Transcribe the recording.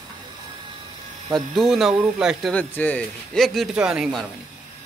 બધું નવરું પ્લાસ્ટર જ છે, એક ઈંટ ચો નહીં મારવાની.